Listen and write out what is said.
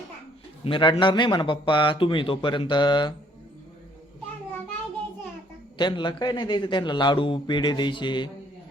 मी रडणार नाही म्हणा पप्पा तुम्ही तोपर्यंत. त्यांना काय द्यायचं आता? त्यांना काय नाही द्यायचं, त्यांना लाडू पेढे द्यायचे.